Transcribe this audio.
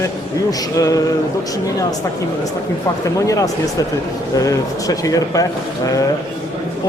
Już do czynienia z takim faktem, no nieraz niestety w trzeciej RP.